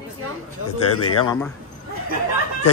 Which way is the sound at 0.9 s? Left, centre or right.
Left.